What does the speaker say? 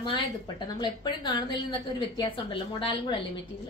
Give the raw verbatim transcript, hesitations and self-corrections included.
ദുപ്പട്ട നമ്മൾ എപ്പോഴും കാണുന്നതിൽ നിന്നൊക്കെ ഒരു വ്യത്യാസം ഉണ്ടല്ലോ, മൊഡാലും കൂടെ അല്ലേ മെറ്റീരിയൽ.